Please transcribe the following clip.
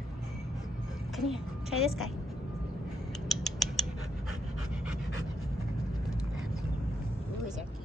Come here. Try this guy. Ooh, is.